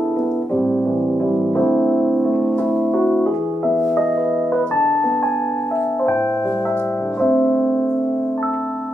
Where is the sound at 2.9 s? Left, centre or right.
Centre.